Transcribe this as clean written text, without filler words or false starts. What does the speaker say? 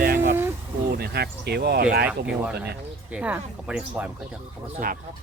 ดงว่าปูเนี่ยฮักเกว่าหลายกว่าหมู่ตัวเนี้ย เจ๊ ค่ะ เขาไม่ได้คอยมันเขาจะเขามาส่ง ครับ